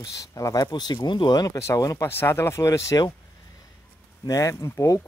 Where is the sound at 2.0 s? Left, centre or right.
Left.